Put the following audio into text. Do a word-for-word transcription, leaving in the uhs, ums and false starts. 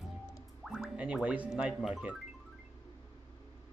Anyways, night market.